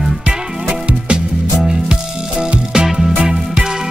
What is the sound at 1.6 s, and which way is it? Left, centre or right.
Music, centre.